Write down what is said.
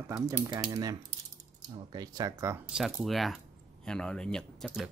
800k nha anh em. Một cây Sakura, hàng nội địa Nhật, chất liệu.